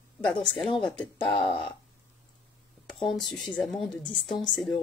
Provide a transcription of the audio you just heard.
Bah dans ce cas-là, on va peut-être pas prendre suffisamment de distance et de